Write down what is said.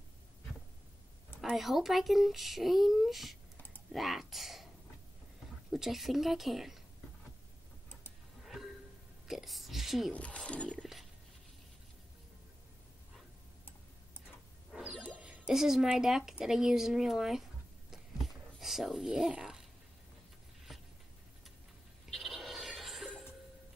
I hope I can change that, which I think I can. Because she looks weird. This is my deck that I use in real life. So, yeah.